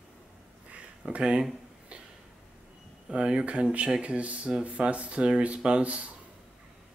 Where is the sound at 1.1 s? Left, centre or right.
Centre.